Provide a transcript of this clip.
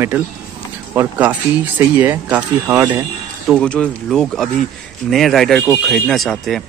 Metal और काफ़ी सही है, काफ़ी हार्ड है। तो जो लोग अभी नए राइडर को ख़रीदना चाहते हैं।